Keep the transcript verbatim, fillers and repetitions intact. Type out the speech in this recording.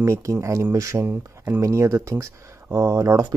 Making animation and many other things. Uh, a lot of